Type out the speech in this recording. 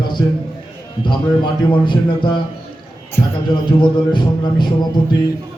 আছেন ধামরাইয়ের মাটি মানুষের নেতা, ঢাকা জেলা যুব দলের সংগ্রামী সভাপতি।